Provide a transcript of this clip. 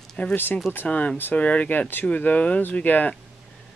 Every single time. So we already got two of those. We got